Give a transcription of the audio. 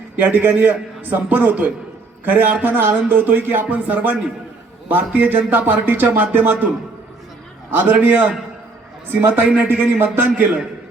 या ठिकाणी संपन्न होतोय. खऱ्या अर्थानं आनंद होतोय की आपण सर्वांनी भारतीय जनता पार्टीच्या माध्यमातून आदरणीय सीमाताईंना या ठिकाणी मतदान केलं.